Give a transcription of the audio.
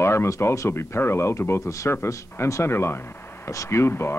Bar must also be parallel to both the surface and centerline. A skewed bar